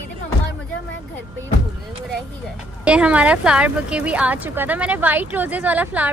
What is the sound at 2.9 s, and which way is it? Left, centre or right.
A woman's voice, centre.